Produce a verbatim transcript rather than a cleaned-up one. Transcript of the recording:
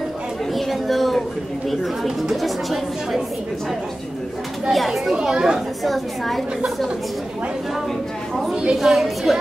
And even though we, cause we just changed the thing. Yeah, it's still polygon, it still has a size, but it's still a square. Square.